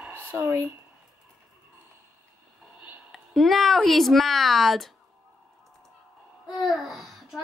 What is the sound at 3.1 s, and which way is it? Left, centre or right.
Speech, centre.